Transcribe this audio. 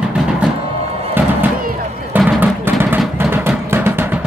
(no speech)